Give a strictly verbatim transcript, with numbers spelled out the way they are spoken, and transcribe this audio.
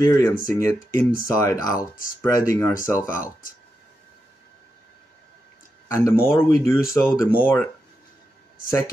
Experiencing it inside out, spreading ourselves out. And the more we do so, the more second.